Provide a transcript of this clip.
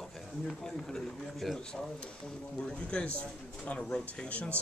Okay. In your playing career, you ever been a part of a 41? Were you guys on a rotation?